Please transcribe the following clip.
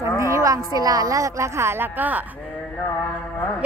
วันนี้วางศิลาฤกษ์แล้วค่ะ แล้วก็